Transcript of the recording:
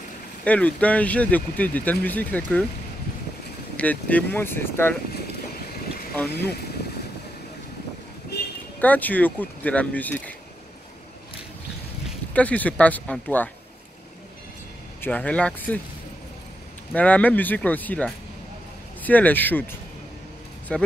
Et le danger d'écouter de telles musiques, c'est que les démons s'installent en nous. Quand tu écoutes de la musique, qu'est-ce qui se passe en toi? Tu es relaxé. Mais la même musique là aussi, là, si elle est chaude, ça peut